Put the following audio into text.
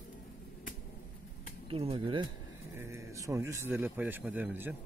Duruma göre sonucu sizlerle paylaşmaya devam edeceğim.